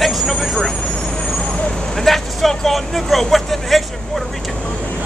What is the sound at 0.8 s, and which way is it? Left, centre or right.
Vehicle, centre.